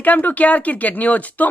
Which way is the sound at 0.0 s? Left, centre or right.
Left.